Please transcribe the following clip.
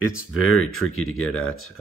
It's very tricky to get at.